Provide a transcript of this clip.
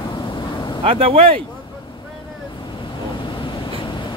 Other way.